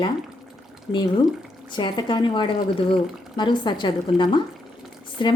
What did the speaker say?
నీవు చేతకాని వాడవగుదువు. మరోసారి చదువుకుందామా? శ్రమ.